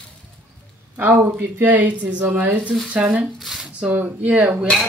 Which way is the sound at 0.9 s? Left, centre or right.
Right.